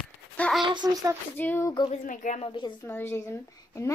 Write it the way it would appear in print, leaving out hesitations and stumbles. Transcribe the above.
But I have some stuff to do. Go visit my grandma because it's Mother's Day in